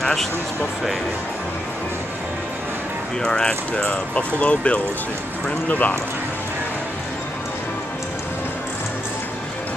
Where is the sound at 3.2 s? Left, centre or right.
Centre.